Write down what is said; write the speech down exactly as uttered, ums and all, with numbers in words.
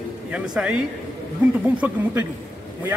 Yenn saa yi bunt bu mu fëgg mu tëju.